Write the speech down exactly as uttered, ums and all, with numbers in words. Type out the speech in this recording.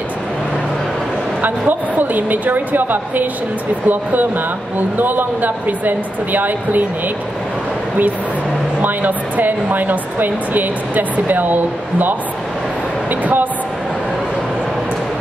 And hopefully, majority of our patients with glaucoma will no longer present to the eye clinic with minus ten, minus twenty-eight decibel loss, because